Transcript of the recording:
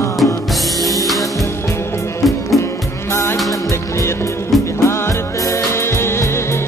ទៀត តែក្លិនលេចឃ្លាតពីហារទេ។